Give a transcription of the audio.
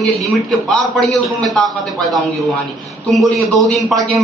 Limit के पार पढ़ेंगे तो तुम में ताकतें पैदा होंगी रूहानी। तुम बोलेंगे 2 दिन पढ़ के हम।